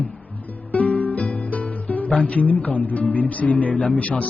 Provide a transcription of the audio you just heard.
Ben kendimi kandırıyorum. Benim seninle evlenme şansım.